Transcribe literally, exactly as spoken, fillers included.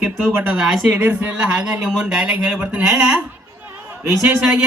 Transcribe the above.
ಇತ್ತು, ಬಟ್ ಅದು ಆಸೆ ಈಡೇರಿಸಲಿಲ್ಲ. ಹಾಗಾಗಿ ನಿಮ್ಮೊಂದು ಡೈಲಾಗ್ ಹೇಳಿ ಬರ್ತೀನಿ, ಹೇಳ ವಿಶೇಷವಾಗಿ.